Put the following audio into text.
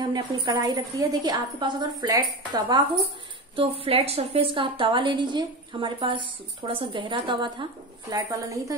हमने अपनी कढ़ाई रख दी है। देखिए आपके पास अगर फ्लैट तवा हो तो फ्लैट सरफेस का आप तवा ले लीजिए। हमारे पास थोड़ा सा गहरा तवा था, फ्लैट वाला नहीं था।